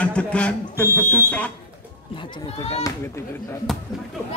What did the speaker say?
Tergantung petutot. Tekan.